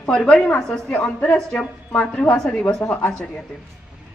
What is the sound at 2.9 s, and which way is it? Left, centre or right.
Speech, left.